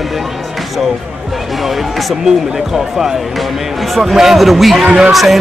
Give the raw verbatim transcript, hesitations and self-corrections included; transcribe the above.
So, you know, it, it's a movement they call fire, you know what I mean? We fucking with End of the Weak, you know what I'm saying?